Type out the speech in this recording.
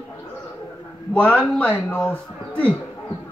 1 minus t.